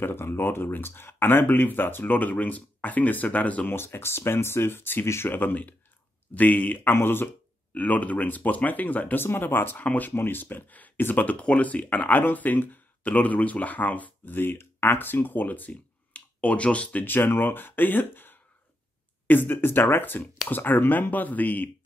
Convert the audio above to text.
better than Lord of the Rings. And I believe that Lord of the Rings, I think they said that is the most expensive TV show ever made. The Amazon's Lord of the Rings. But my thing is that it doesn't matter about how much money you spend. It's about the quality. And I don't think the Lord of the Rings will have the acting quality or just the general... Is directing. Because I remember the